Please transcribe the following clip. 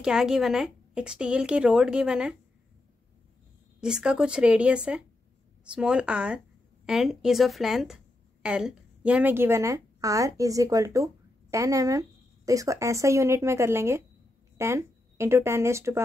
क्या गिवन है, एक स्टील की रोड गिवन है जिसका कुछ रेडियस है small r and is of length L। यह हमें गिवन है r is equal to 10 mm। तो इसको ऐसा यूनिट में कर लेंगे 10 into 10 raised to।